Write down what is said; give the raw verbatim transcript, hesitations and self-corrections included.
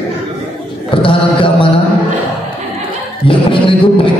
Pertahanan keamanan yang lingkup.